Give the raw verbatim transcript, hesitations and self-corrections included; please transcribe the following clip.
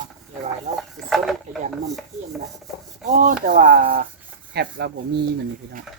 เดี๋ยวว่าเราเป็นคนขยันหมั่นเพียรนะโอ้แต่ว่าแถบเราบ่มีมันนี่พี่น้อง